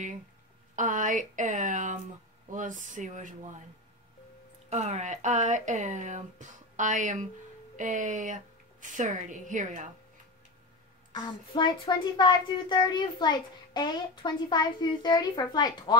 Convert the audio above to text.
I am, let's see which one. Alright, I am a 30. Here we go. Flight 25 through 30, flight A 25 through 30 for flight.